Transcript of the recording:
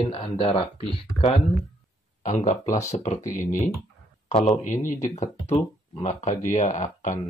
Anda rapihkan, anggaplah seperti ini. Kalau ini diketuk, maka dia akan